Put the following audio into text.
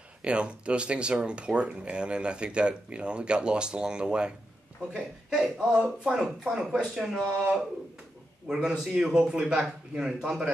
You know, those things are important, man, and I think that, you know, it got lost along the way. Okay. Hey, final question. We're going to see you hopefully back here in Tampere.